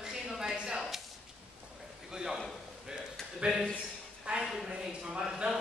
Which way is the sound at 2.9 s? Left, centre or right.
Centre.